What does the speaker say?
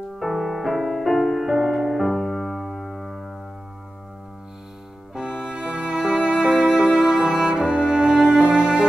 (no speech)